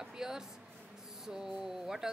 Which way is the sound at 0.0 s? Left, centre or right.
Centre.